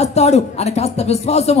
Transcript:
చేస్తాడు అని కాస్త విశ్వాసం.